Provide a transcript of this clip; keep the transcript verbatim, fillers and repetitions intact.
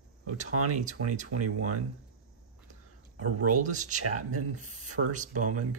Ohtani twenty twenty-one. Aroldis Chapman first Bowman.